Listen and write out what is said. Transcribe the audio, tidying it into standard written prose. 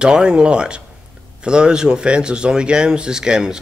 Dying Light. For those who are fans of zombie games, this game is